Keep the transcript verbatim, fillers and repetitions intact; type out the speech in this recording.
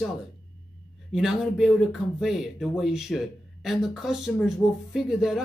Sell it. You're not gonna be able to convey it the way you should. And the customers will figure that out.